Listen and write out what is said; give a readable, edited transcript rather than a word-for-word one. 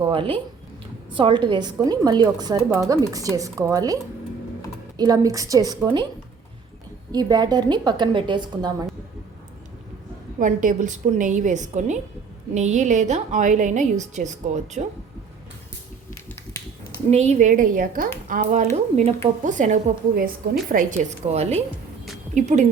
Salt వేసుకొని మళ్ళీ ఒకసారి బాగా మిక్స్ చేసుకోవాలి. ఇలా మిక్స్ చేసుకొని ఈ బ్యాటర్ని పక్కన పెట్టేసుకుందామండి. 1 టేబుల్ స్పూన్ నెయ్యి వేసుకొని, నెయ్యి లేదా ఆయిల్ అయినా యూస్ చేసుకోవచ్చు. నెయ్యి వేడయ్యాక ఆవాలు, మినప్పప్పు, శనగపప్పు వేసుకొని ఫ్రై చేసుకోవాలి. ఇప్పుడు.